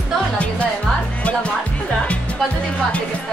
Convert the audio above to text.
En la tienda de Mar. Hola, Mar. Hola. ¿Cuánto tiempo hace que estás?